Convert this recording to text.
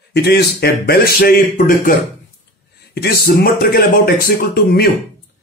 It is a bell-shaped curve. It is symmetrical about x equal to mu.